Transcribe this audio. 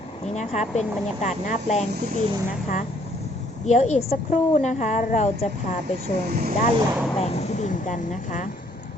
นี่นะคะเป็นบรรยากาศหน้าแปลงที่ดินนะคะ เดี๋ยวอีกสักครู่นะคะ เราจะพาไปชมด้านหลังแปลงที่ดินกันนะคะ